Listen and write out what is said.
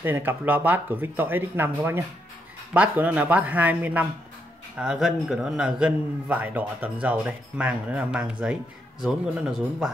Đây là cặp loa bass của Victor SX5 các bác nhé. Bass của nó là bass 25, gân của nó là gân vải đỏ tẩm dầu đây, màng của nó là màng giấy, rốn của nó là rốn vải.